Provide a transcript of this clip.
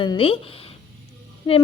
ఉంది.